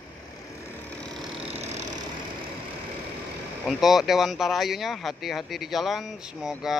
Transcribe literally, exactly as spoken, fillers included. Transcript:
Untuk Dewantara Ayunya, hati-hati di jalan, semoga.